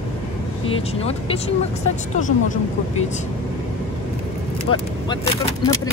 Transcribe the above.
Печень. Вот печень мы, кстати, тоже можем купить. Вот это, например.